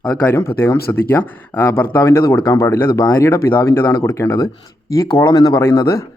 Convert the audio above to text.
അത് കാര്യം പ്രത്യേകം ശ്രദ്ധിക്കുക. ഭർത്താവിന്റേത് കൊടുക്കാൻ പാടില്ല, അത് ഭാര്യയുടെ പിതാവിന്റേതാണ് കൊടുക്കേണ്ടത്. ഈ കോളം എന്ന് പറയുന്നത്.